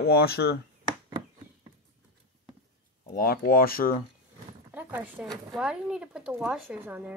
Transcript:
Washer, a lock washer. I got a question. Why do you need to put the washers on there?